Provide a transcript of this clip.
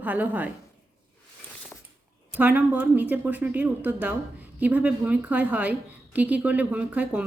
ভালো হয়। 6 নম্বর, নিচের প্রশ্নটির উত্তর দাও। কিভাবে ভূমিক্ষয় হয়? কি কি করলে ভূমিক্ষয় কমবে?